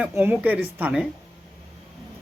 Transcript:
অমুকের স্থানে।